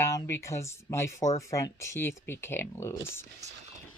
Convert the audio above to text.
Down because my four front teeth became loose.